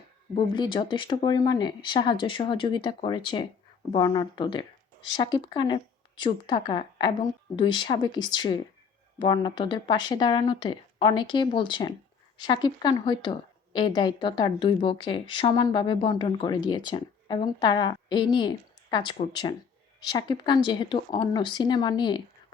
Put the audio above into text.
বুবলি যথেষ্ট পরিমাণে সাহায্য সহযোগিতা করেছে বর্ণাঢ্যদের। শাকিব খানের চুপ থাকা এবং দুই সাবেক স্ত্রীর বর্ণাঢ্যদের পাশে দাঁড়ানোতে অনেকেই বলছেন শাকিব খান হয়তো এই দায়িত্ব তার দুই বউকে সমানভাবে বন্টন করে দিয়েছেন এবং তারা এই নিয়ে কাজ করছেন। শাকিব খান যেহেতু অন্য সিনেমা নিয়ে।